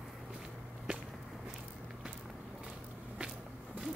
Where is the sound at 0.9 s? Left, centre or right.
Centre.